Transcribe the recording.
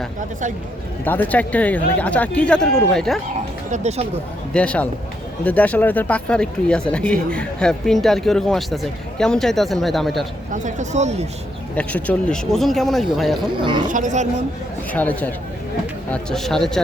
দাঁতে চারটে হয়ে গেছে নাকি? আচ্ছা, কি জাতের গরু ভাই এটা? এটা দেশাল গরু। দেশাল। কিন্তু দেশালের ভিতরে পাকড়ার একটু ই আছে নাকি? হ্যাঁ, প্রিন্টটা আর কি ওরকম আসতেছে। কেমন চাইতেছেন ভাই দাম এটার? দাম 140। 140। ওজন কেমন আসবে ভাই এখন? 4.5 মণ। 4.5। আচ্ছা, 4.5।